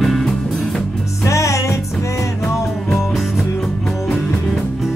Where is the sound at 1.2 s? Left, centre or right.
Left.